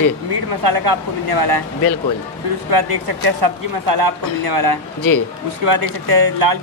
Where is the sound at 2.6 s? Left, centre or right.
Right.